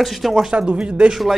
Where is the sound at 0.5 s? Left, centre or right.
Right.